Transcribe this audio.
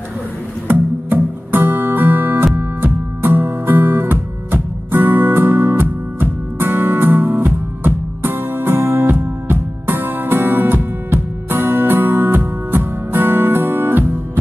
(no speech)